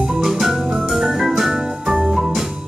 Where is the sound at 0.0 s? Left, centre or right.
Centre.